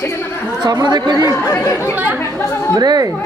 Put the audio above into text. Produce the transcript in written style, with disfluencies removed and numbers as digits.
सामने देखो जी वीरे।